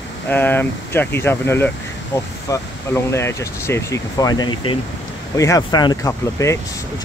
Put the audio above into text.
Jackie's having a look off along there just to see if she can find anything. We have found a couple of bits.